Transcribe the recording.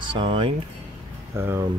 Signed.